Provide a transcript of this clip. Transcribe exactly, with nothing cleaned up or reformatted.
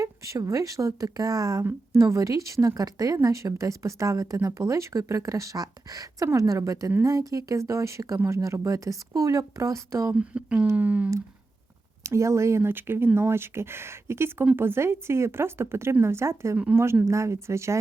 Щоб вийшла така новорічна картина, щоб десь поставити на поличку і прикрашати. Це можна робити не тільки з дощика, можна робити з кульок просто ялиночки, віночки, якісь композиції, просто потрібно взяти, можна навіть звичайно.